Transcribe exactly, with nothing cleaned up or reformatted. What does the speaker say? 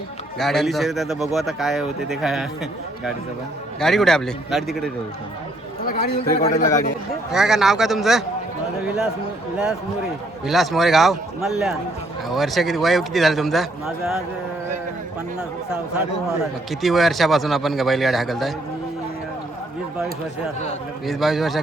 गाड्यांचं. पहिली शर्यत आता बघू आता काय होते ते काय गाडीचं पण. गाडी कुठे आहे आपली? गाडी तिकडे ठेवू, थ्री क्वार्टरला गाडी आहे. काय का नाव का तुमचं? माझं विलास मो- विलास मोरे. विलास मोरे, गाव? मल्ल्या. वर्ष किती, वय किती झालं तुमचं? माझं आज अं, पन्नास सा- साठ आला. मग किती वर्षापासून आपण बैलगाडी हाकलताय? मी अं, वीस बावीस वर्ष असं असलं. वीस बावीस वर्ष.